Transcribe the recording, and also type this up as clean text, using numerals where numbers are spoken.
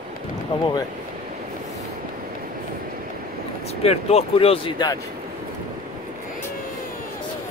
Vamos ver. Despertou a curiosidade.